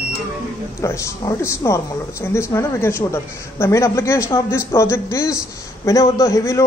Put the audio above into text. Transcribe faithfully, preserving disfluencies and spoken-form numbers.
Right, now it is normal load. So in this manner we can show that. The main application of this project is whenever the heavy load.